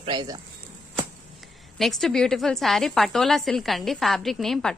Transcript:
Price. Next beautiful sari, patola silk అండి. Fabric name.